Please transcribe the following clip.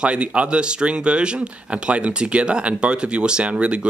Play the other string version and play them together, and both of you will sound really good.